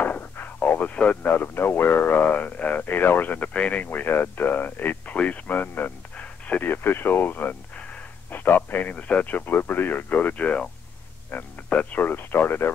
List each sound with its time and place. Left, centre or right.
0.0 s artillery fire: left
1.3 s speech: left